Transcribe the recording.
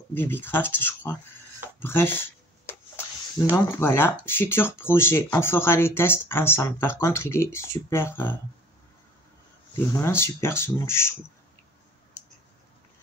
Beebeecraft, je crois. Bref. Donc voilà, futur projet. On fera les tests ensemble. Par contre, il est super. Il est vraiment super ce moule, je trouve.